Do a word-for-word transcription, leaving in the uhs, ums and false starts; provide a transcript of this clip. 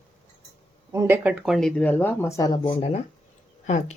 ಉಂಡೆ ಕಟ್ಕೊಂಡಿದ್ವಿ ಅಲ್ವಾ ಮಸಾಲ ಬೋಂಡನ ಹಾಕಿ.